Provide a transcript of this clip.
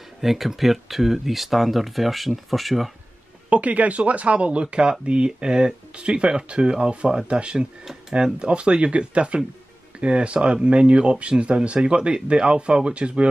compared to the standard version for sure. Okay guys, so let's have a look at the Street Fighter 2 Alpha Edition, and obviously you've got different sort of menu options down the side. You've got the Alpha, which is where